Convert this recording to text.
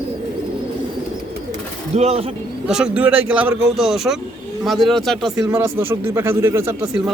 দুই দর্শক, দুইটাই ক্লাবের কবুতর দর্শক। মাদিরা চারটা সিলমার আছে দর্শক, দুই পাখা দুটো করে চারটা সিলমার।